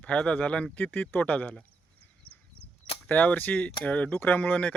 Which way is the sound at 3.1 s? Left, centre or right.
Left.